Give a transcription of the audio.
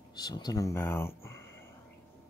Something about.